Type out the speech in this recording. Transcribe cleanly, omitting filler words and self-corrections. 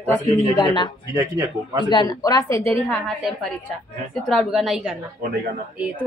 Twakinyia 100. Nginya ikinye kũ? 100 ũracenjeria haha temperature. Rĩu tũraruga na 100. Ona 100. Ĩĩ.